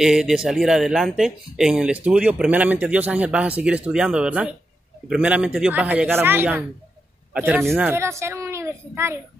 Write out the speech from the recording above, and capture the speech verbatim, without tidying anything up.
Eh, de salir adelante en el estudio. Primeramente Dios, Ángel, vas a seguir estudiando, ¿verdad? Sí. Y primeramente Dios, vas a llegar a muy Ángel, a quiero, terminar. Quiero ser un universitario.